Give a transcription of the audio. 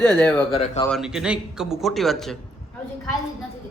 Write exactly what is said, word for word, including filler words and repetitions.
જ આવ્યા કરે ખાવાની કે નહીં કબુ? ખોટી વાત છે. હજી ખાધી જ નથી.